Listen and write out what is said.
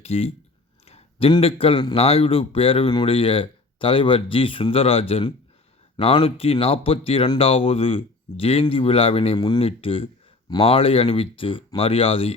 திண்டுக்கல் நாயுடு பேரவையினுடைய தலைவர் ஜி. சுந்தரராஜன் 442வது ஜெயந்தி விழாவினை முன்னிட்டு மாலை அணிவித்து மரியாதை.